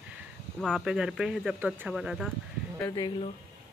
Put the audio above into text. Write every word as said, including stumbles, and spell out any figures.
वहाँ पे घर पे जब तो अच्छा बना था। इधर देख लो।